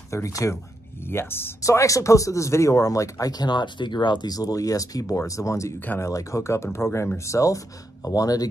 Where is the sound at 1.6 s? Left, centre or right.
Left.